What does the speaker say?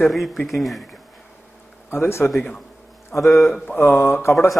Cherry picking ആയിരിക്കും. അത് ശ്രദ്ധിക്കണം. അത് കപട.